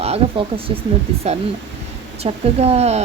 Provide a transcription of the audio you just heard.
బాగా ఫోకస్ చేస్తుంది the sun. చక్కగా.